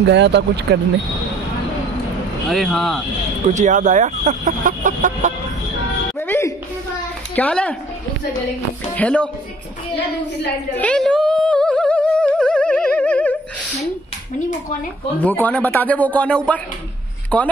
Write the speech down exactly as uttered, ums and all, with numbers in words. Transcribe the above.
गया था कुछ करने। अरे हाँ, कुछ याद आया। बेबी क्या हाल है? Hello hello. Money, money वो कौन है? वो कौन है बता दे, वो कौन है ऊपर? कौन है?